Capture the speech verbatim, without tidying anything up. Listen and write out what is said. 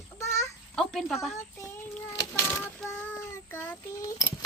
Open, Papa. Open, Papa, copy.